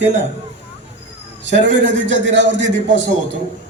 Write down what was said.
केला. शरयू नदीच्या तीरावरती दीपोत्सव होतो.